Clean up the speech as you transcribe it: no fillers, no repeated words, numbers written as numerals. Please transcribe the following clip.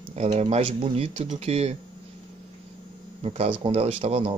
Ela é mais bonita do que, no caso, quando ela estava nova.